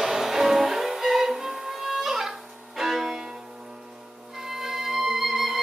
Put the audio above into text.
(no speech)